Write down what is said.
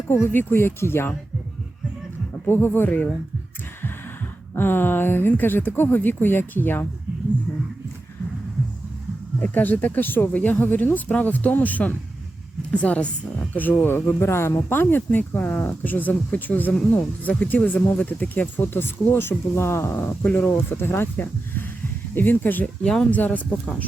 Такого віку, як і я. Поговорили. Він каже, такого віку, як і я. Угу. І каже, так а що ви? Я говорю, ну, справа в тому, що зараз, кажу, вибираємо пам'ятник, кажу, ну, захотіли замовити таке фотоскло, щоб була кольорова фотографія. І він каже, я вам зараз покажу.